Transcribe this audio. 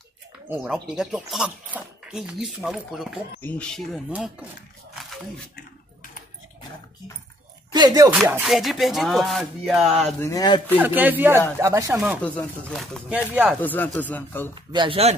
Moral, pega aqui, ó. Que isso, maluco? Hoje eu tô. Ele não chega não, cara. Aqui. Perdeu, viado. Perdi, pô. Ah, viado, né? Perdeu. Quem é viado? Abaixa a mão. Tô zoando, tô zoando, tô zoando. Quem é viado? Tô zoando, tô zoando. Tô viajando?